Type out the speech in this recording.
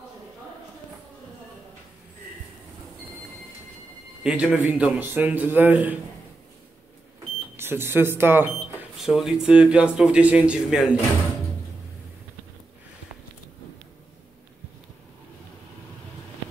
Jedziemy windą Schindler 3300 przy ulicy Piastów 10 w Mielnie.